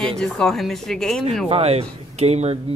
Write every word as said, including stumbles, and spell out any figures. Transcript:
Just call him Mister Game and Watch. Fine. Gamer.